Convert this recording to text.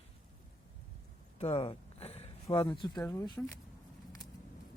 Так. Ладно, цю теж лишимо.